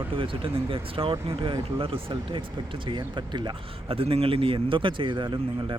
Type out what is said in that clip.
വെച്ചിട്ട് നിങ്ങൾക്ക് extra ordinary ആയിട്ടുള്ള റിസൾട്ട് എക്സ്പെക്റ്റ് ചെയ്യാൻ പറ്റില്ല. അത് നിങ്ങളിനി എന്തൊക്കെ ചെയ്താലും നിങ്ങളുടെ